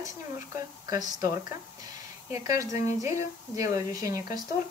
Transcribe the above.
Немножко касторка. Я каждую неделю делаю очищение касторкой.